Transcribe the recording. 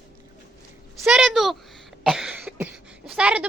В середу.